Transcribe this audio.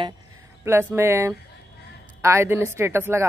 Plus मैं आए दिन स्टेटस लगा।